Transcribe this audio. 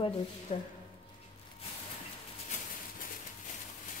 Toilette.